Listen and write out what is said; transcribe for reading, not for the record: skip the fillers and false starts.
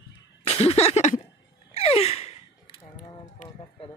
Cameraman focus కదా.